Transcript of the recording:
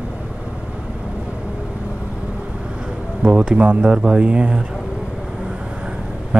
बहुत ईमानदार भाई हैं यार।